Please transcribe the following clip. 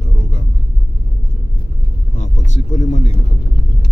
Дорога. А, подсыпали маленько тут.